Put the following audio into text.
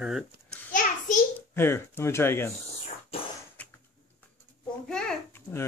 Hurt. Yeah, see? Here, let me try again. Won't hurt. All